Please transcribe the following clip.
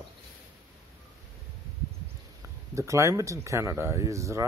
The climate in Canada is